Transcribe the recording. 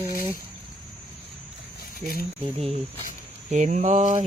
เห็นดีๆ เห็นบ่